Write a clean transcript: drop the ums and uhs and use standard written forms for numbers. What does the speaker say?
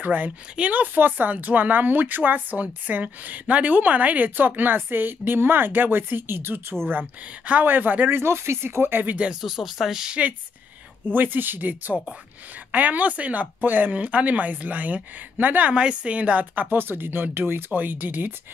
crime. E no force am do am, na mutual something. Now the woman I dey talk now say the man get wetin he do to am. However, there is no physical evidence to substantiate wetin she dey talk. I am not saying that Anima is lying. Neither am I saying that Apostle did not do it or he did it.